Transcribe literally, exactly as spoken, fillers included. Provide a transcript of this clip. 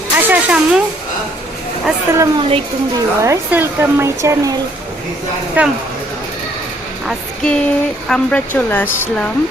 আচ্ছা আম্মু। আসসালামু আলাইকুম viewers, welcome my channel. Come, আজকে আমরা চলে আসলাম।